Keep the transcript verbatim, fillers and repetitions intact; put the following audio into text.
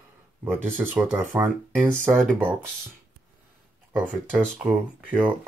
But this is what I find inside the box of a Tesco pure.